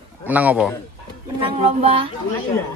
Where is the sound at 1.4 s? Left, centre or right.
Centre.